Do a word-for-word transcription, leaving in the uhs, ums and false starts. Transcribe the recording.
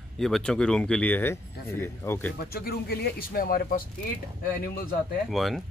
ये बच्चों के रूम के लिए है ये। ओके, बच्चों के रूम के लिए इसमें हमारे पास एट एनिमल्स आते हैं। वन।